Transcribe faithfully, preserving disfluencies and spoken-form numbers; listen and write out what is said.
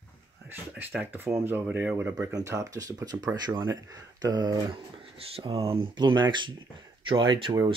I, I stacked the forms over there with a brick on top just to put some pressure on it. The um, Blue Max dried to where it was.